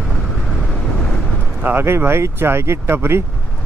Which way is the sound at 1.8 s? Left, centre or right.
Right.